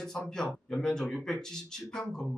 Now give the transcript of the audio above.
13평, 연면적 677평 건물.